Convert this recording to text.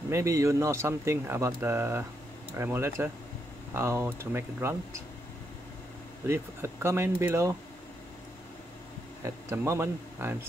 Maybe you know something about the emulator, how to make it run. Leave a comment below. At the moment, I'm